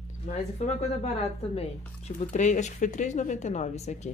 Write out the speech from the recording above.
Mas foi uma coisa barata também. Tipo, 3, acho que foi R$ 3,99 isso aqui.